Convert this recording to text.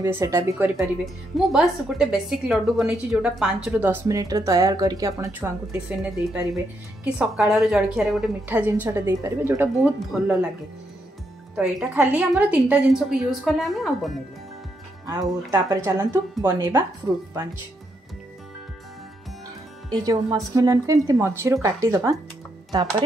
ସେଟା ବି କରିପାରିବେ। ମୁଁ ବାସ୍ ଗୋଟେ ବେସିକ୍ ଲଡ଼ୁ ବନେଇଛି, ଯେଉଁଟା 5ରୁ 10 ମିନିଟ୍ରେ ତୟାର କରିକି ଆପଣ ଛୁଆଙ୍କୁ ଟିଫିନରେ ଦେଇପାରିବେ କି ସକାଳର ଜଳଖିଆରେ ଗୋଟେ ମିଠା ଜିନିଷଟା ଦେଇପାରିବେ, ଯେଉଁଟା ବହୁତ ଭଲ ଲାଗେ। ତ ଏଇଟା ଖାଲି ଆମର ତିନିଟା ଜିନିଷକୁ ୟୁଜ୍ କଲେ ଆମେ ଆଉ ବନେଇଲେ। ଆଉ ତାପରେ ଚାଲନ୍ତୁ ବନେଇବା ଫ୍ରୁଟ୍ ପଞ୍ଚ। ଏଇ ଯେଉଁ ମସ୍କମିଲନକୁ ଏମିତି ମଝିରୁ କାଟିଦେବା, ତାପରେ।